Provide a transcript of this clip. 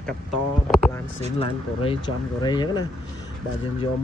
កាត់តឡានស៊ីនឡានកូរ៉េចំកូរ៉េអញ្ចឹងណាបាទយើងយក។